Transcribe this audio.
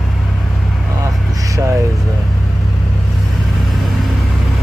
Ach du Scheiße.